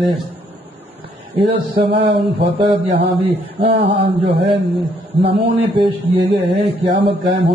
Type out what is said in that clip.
इज़ा इंफतरत, यहाँ भी जो है नमूने पेश किए गए हैं क़यामत कायम।